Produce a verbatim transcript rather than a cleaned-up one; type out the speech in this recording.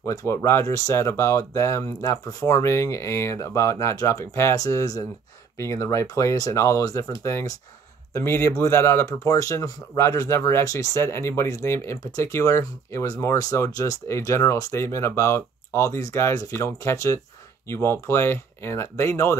with what Rodgers said about them not performing and about not dropping passes and being in the right place and all those different things. The media blew that out of proportion. Rodgers never actually said anybody's name in particular. It was more so just a general statement about all these guys. If you don't catch it, you won't play. And they know